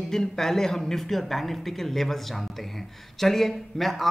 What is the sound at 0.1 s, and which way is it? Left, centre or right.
A man's voice, centre.